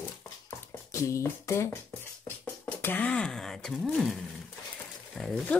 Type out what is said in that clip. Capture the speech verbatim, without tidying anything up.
Kit Kat. Mm. Look.